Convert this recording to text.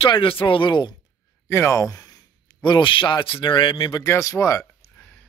Try to throw little, you know, little shots in there at me, but guess what?